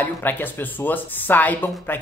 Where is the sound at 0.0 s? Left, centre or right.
Left.